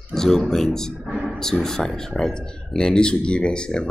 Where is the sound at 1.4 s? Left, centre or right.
Centre.